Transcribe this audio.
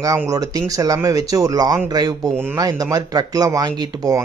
அவங்களோட திங்ஸ் எல்லாமே வச்சு ஒரு லாங் டிரைவ் போகணும்னா இந்த மாதிரி ட்ரக்லாம் வாங்கிட்டு போவாங்க.